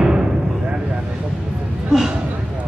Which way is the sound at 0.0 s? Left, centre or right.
Right.